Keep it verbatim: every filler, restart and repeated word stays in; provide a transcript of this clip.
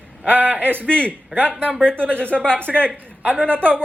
Ah, S B, rank number two na siya sa BoxRec. Ano na to?